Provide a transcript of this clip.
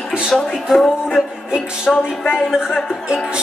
Ik zal niet doden, ik zal niet pijnigen, ik